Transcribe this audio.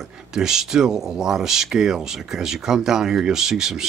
There's still a lot of scales. As you come down here, you'll see some